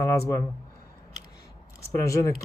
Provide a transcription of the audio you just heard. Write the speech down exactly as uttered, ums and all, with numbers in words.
Znalazłem sprężyny,